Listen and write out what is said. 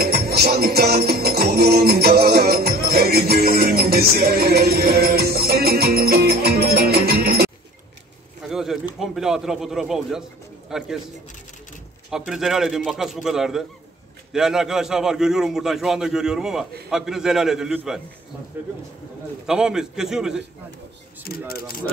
Çanta kolunda her gün bize. Arkadaşlar bir komple hatıra fotoğrafı alacağız. Herkes hakkınızı helal edin. Makas bu kadardı. Değerli arkadaşlar var, görüyorum buradan, şu anda görüyorum ama hakkınızı helal edin lütfen. Tamam mıyız? Kesiyor muyuz?